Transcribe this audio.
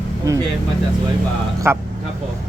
โอเคมันจะสวยกว่า ครับ ครับผม